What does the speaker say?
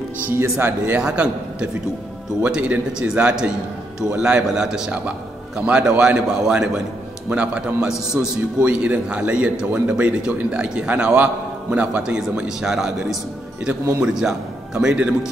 Shi yasa da ya hakan ta fito. To wata idan ta ce za ta yi, to wallahi ba za ta sha ba. Kama da wani ba wani ba ne. Muna fatan masu son su yi koyi irin halayyarta wanda bai da kyau inda ake hanawa, muna fatan ya zama ishara a gare su. Ita kuma Murja, kamar yadda muke.